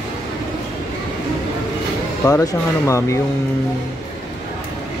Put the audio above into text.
Para siyang ano, mami, yung